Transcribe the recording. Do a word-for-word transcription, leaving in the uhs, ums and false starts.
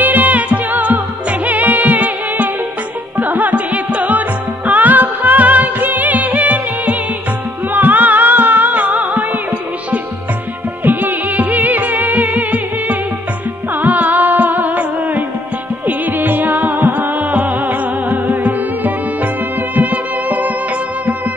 চলে, কাঁদে তোর আভাগিনী মায় পিসি ফিরে আয়, ফিরে আয়।